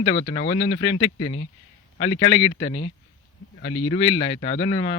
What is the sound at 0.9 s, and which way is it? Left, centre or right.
Speech, left.